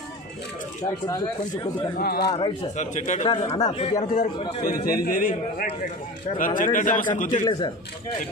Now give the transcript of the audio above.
Sir కొంచెం కొంచెం కొంచెం right sir. Sir అన్న కొద్దిగా వెనక్కి జరుగు. సరే సార్, కనిపించట్లేదు సార్.